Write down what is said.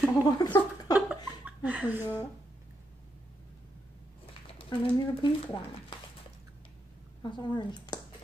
Oh, I forgot. I forgot. And I need a pink one. That's orange.